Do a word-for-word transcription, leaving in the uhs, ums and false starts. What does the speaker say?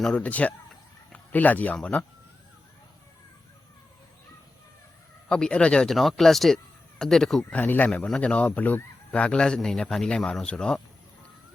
တော်တို့တစ်ချက်လေ့လာကြည့်အောင်ပေါ့နော်ဟုတ်ပြီအဲ့တော့ကျတော့ကျွန်တော် class တစ်အသစ်တစ်ခုဖန်တီးလိုက်မယ်ပေါ့နော်ကျွန်တော်ဘယ်လိုဘာ class အနေနဲ့ဖန်တီးလိုက်မှာတော့ဆိုတော့။